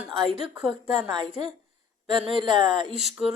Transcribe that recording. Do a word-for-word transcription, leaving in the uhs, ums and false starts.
Ayrı, kökten ayrı. Ben öyle iş gör.